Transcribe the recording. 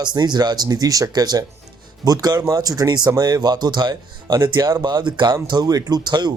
જ રાજનીતિ શક્ય છે. ભૂતકાળમાં ચૂંટણી સમયે વાતો થાય અને ત્યારબાદ કામ થયું એટલું થયું.